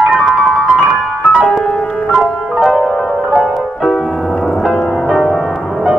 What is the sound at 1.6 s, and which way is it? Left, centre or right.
Music, centre.